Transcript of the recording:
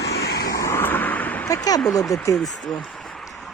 Таке було дитинство.